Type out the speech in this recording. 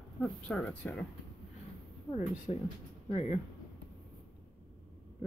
Oh, sorry about the shadow. Harder to see them. There you go.